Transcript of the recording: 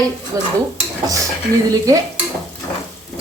വെന്തു. ഇനി ഇതിലേക്ക്.